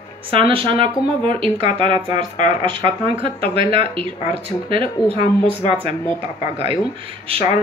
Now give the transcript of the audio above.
Սա նշանակում է, որ իմ կատարած աշխատանքը տվել է իր արդյունքները ու համոզված եմ մոտ ապագայում։